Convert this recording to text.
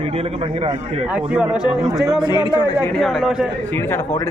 മീഡിയയിലൊക്കെ ഭയങ്കര ആക്റ്റീവ്. ആക്റ്റീവാണ്, പക്ഷേ ഇൻസ്റ്റാഗ്രാമിൽ നല്ല ആക്റ്റീവ് ആണല്ലോ, പക്ഷേ ക്ഷീണിച്ചോണ്ട് ഫോട്ടോ.